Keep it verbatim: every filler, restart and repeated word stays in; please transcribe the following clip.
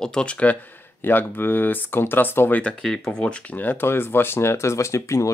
Otoczkę jakby z kontrastowej takiej powłoczki, nie? To jest właśnie, to jest właśnie pinwash.